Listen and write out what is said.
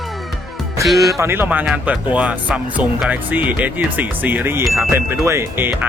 คือตอนนี้เรามางานเปิดตัว Samsung Galaxy S24 Series ครับ เต็มไปด้วย AI.